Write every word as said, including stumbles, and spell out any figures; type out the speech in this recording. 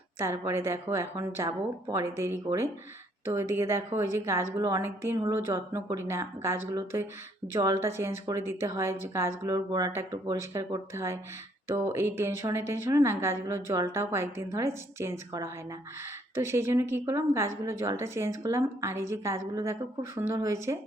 তারপরে দেখো এখন যাব পরে দেরি করে। তো এদিকে দেখো ওই যে গাছগুলো অনেক দিন হলো যত্ন করি না, গাছগুলোতে জলটা চেঞ্জ করে দিতে হয়, যে গাছগুলোর গোড়াটা একটু পরিষ্কার করতে হয়। তো এই টেনশনে টেনশনে না গাছগুলোর জলটাও কয়েকদিন ধরে চেঞ্জ করা হয় না। তো সেই জন্য কী করলাম, গাছগুলোর জলটা চেঞ্জ করলাম। আর এই যে গাছগুলো দেখো খুব সুন্দর হয়েছে।